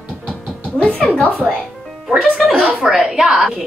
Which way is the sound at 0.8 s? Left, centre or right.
Left.